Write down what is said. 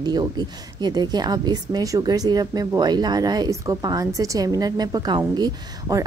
होगी। ये देखें, अब इसमें शुगर सिरप में बॉईल आ रहा है। इसको 5 से 6 मिनट में पकाऊंगी और।